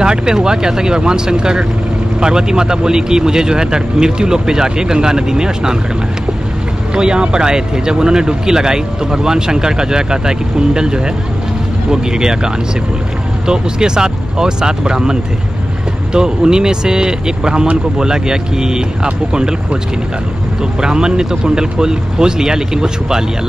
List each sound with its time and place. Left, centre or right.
0.0 s speech: centre
6.9 s speech: right
13.5 s speech: centre
20.8 s speech: centre